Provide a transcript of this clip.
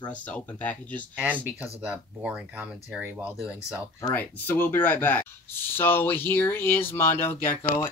For us to open packages. And because of the boring commentary while doing so. Alright, so we'll be right back. So here is Mondo Gecko.